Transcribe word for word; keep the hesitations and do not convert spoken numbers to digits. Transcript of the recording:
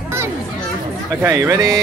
Okay, you ready?